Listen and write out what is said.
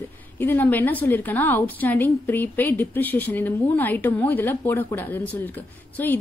இது நம்ம என்ன சொல்லியிருக்கோம்னா outstanding, prepaid, depreciation இந்த மூணு ஐட்டமும் இதுல போடக்கூடாதுன்னு சொல்லியிருக்கு. ஸோ.